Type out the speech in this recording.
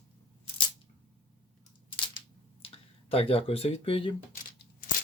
Так, дякую за відповіді.